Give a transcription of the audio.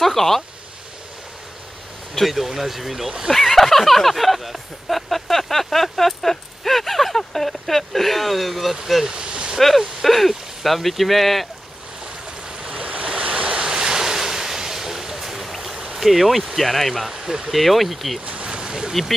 たか？毎度おなじみの。いやー、ばっかり。 3匹目。計4匹やな、今。計4匹。1